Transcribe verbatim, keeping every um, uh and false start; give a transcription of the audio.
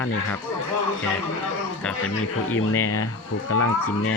นี่ครับ แขก ก็จะมีผู้อิ่มแน่ผู้กำลังกินแน่